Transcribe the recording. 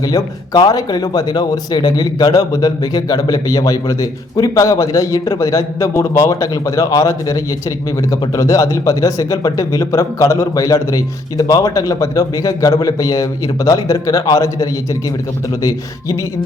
காரைக்காலிலும் பார்த்தீங்கன்னா ஒரு சில இடங்களில் கன முதல் மிக கனமழை பெய்ய வாய்ப்புள்ளது. குறிப்பாக பார்த்தீங்கன்னா இன்று பார்த்தீங்கன்னா இந்த 3 மாவட்டங்கள் பார்த்தீங்கன்னா ஆரஞ்சு நிற எச்சரிக்கை விடுக்கப்பட்டுள்ளது. அதில் பார்த்தீங்கன்னா செங்கல்பட்டு, விழுப்புரம், கடலூர், மயிலாடுதுறை இந்த மாவட்டங்களில் பார்த்தீங்கன்னா மிக கனமழை பெய்ய இருப்பதால் இதற்கென ஆரஞ்சு நிற எச்சரிக்கை விடுக்கப்பட்டுள்ளது. இனி